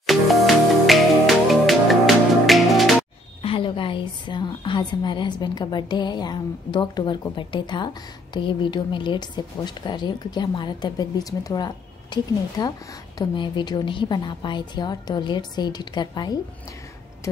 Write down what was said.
Hello guys, आज हमारे husband का बर्थडे है, या 2 अक्टूबर को बर्थडे था। तो ये वीडियो मैं लेट से पोस्ट कर रही हूँ क्योंकि हमारा तबीयत बीच में थोड़ा ठीक नहीं था, तो मैं वीडियो नहीं बना पाई थी और तो लेट से एडिट कर पाई। तो।